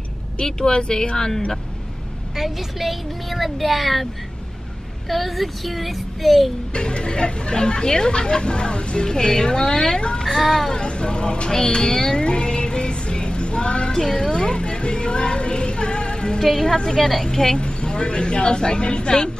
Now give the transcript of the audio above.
It was a Honda. I just made Mila dab. That was the cutest thing. Thank you. Okay, one. And two. Jade, you have to get it, okay? Oh, sorry. Thank